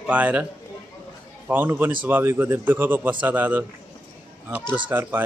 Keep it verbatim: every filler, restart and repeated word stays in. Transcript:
पाएर, पाउनु पनि स्वाभाविक हो, धेरै दुःखको पश्चात आज पुरस्कार पाए।